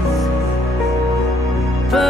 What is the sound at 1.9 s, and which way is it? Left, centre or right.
Music, centre.